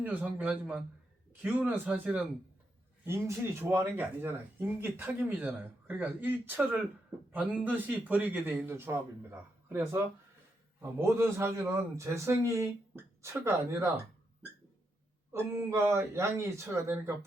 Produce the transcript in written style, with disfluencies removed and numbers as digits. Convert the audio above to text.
신유상비하지만 기운은 사실은 임신이 좋아하는 게 아니잖아요. 임기탁임이잖아요. 그러니까 일처를 반드시 버리게 되어 있는 조합입니다. 그래서 모든 사주는 재성이 처가 아니라 음과 양이 처가 되니까.